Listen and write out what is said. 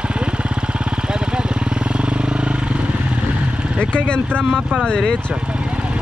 Espérate, espérate. Es que hay que entrar más para la derecha.